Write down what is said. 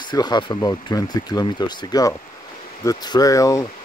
Still have about 20 kilometers to go. The trail